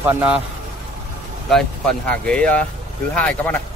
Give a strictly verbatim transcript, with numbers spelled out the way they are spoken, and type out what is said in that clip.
Phần đây, phần hàng ghế thứ hai các bác này.